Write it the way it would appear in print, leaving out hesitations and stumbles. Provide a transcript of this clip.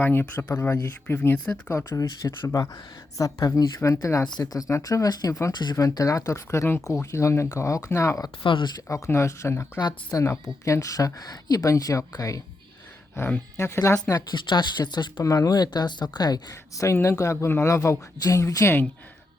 Przeprowadzić w piwnicy, tylko oczywiście trzeba zapewnić wentylację, to znaczy właśnie włączyć wentylator w kierunku uchylonego okna, otworzyć okno jeszcze na klatce, na półpiętrze i będzie ok. Jak raz na jakiś czas się coś pomaluje, to jest ok. Co innego, jakby malował dzień w dzień.